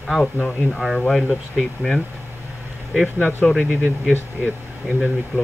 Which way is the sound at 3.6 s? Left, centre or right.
Right.